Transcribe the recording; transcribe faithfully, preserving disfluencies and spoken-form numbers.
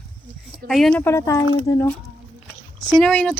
Ayun na pala tayo dun, oh. Sino yung